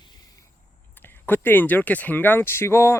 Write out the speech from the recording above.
그때 이제 이렇게 생강치고.